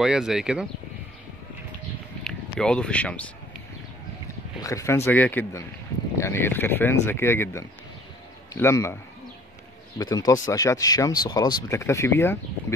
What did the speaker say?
شوية زي كده يقعدوا في الشمس. الخرفان ذكية جدا، يعني الخرفان ذكية جدا، لما بتمتص أشعة الشمس وخلاص بتكتفي بيها.